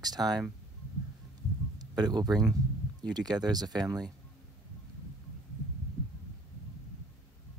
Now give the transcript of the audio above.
Time, but it will bring you together as a family.